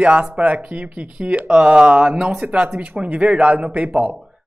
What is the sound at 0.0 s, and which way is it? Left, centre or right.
A woman's voice, right.